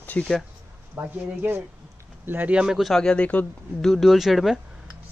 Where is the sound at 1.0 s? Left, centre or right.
Right.